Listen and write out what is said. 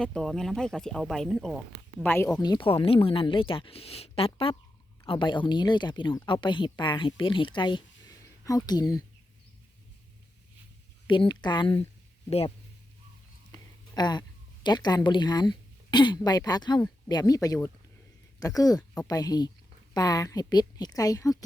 ต่อแม่ลำไพก็สิเอาใบมันออก ใบออกนี้พร้อมในมือนั่นเลยจ้ะตัดปั๊บเอาใบออกนี้เลยจ้ะพี่น้องเอาไปให้ปลาให้เป็ดให้ไก่ เฮากิน เป็นการแบบ จัดการบริหาร ใบผักเฮาแบบมีประโยชน์ ก็คือเอาไปให้ปลาให้เป็ดให้ไก่เฮากิน